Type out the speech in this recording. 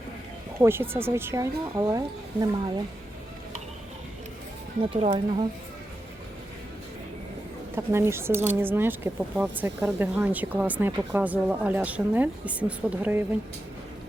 Хочеться, звичайно, але немає натурального. Так, на міжсезонні знижки попав цей кардиганчик класний, я показувала, а-ля Шанель, 800 гривень.